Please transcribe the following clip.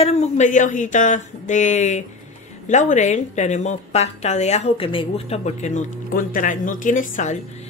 Tenemos media hojita de laurel, tenemos pasta de ajo que me gusta porque no tiene sal.